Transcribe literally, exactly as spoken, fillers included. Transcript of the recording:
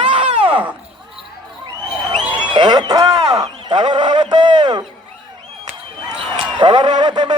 ఏకా! ఎవరు రావద్దు, ఎవరు రావద్దు.